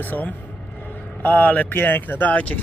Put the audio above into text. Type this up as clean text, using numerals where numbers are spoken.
Są. Ale piękne, dajcie.